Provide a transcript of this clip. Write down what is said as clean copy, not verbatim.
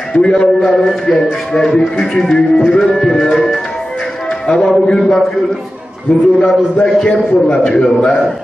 Bu yavrularımız gelmişlerdi, küçücük, pırıl pırıl. Ama bugün bakıyoruz, huzurlarınızda kep fırlatıyorlar.